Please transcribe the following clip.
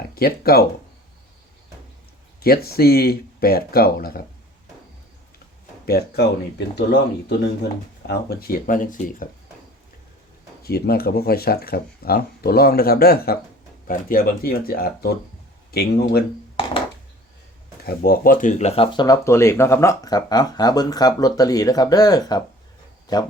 79 74 89นะครับ 89นี่เป็นตัวรองอีกตัวหนึ่งเพิ่นเอาเพิ่นฉีดมาจังสี่ครับ ฉีดมากก็บ่ค่อยชัดครับเอาตัวรองนะครับเด้อครับบางเทียบางที่มันจะอาจตัวเก่งของเพิ่น ครับบอกบ่ถูกแล้วครับสำหรับตัวเลขเนาะครับเนาะครับเอาหาเบิ่งครับลอตเตอรี่นะครับเด้อครับ จับ